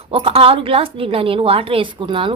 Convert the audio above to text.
ఒక 6 గ్లాస్ నిండా నేను వాటర్ వేసుకున్నాను.